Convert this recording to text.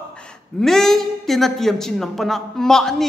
Ni tina tiam chin lampana mahni.